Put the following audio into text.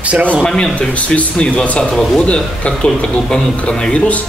Все равно. С момента с весны 2020 года, как только долбанул коронавирус,